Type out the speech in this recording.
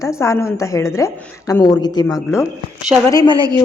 ಸಾನು ಅಂತ ಹೇಳಿದ್ರೆ ನಮ್ಮ ಊರ್ಗಿತಿ ಮಗಳು. ಶಬರಿಮಲೆಗೆ.